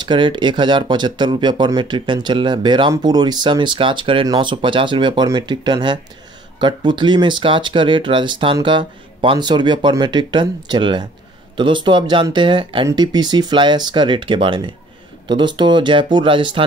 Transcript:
का रेट 1075 रुपया पर मीट्रिक टन चल रहा है। बेरामपुर उड़ीसा में इसका आज का रेट 950 रुपया पर मीट्रिक टन है। कठपुतली में इसका आज का रेट राजस्थान का 500 रुपया पर मीट्रिक टन चल रहा है। तो दोस्तों अब जानते हैं NTPC fly ash का रेट के बारे में। तो दोस्तों जयपुर राजस्थान।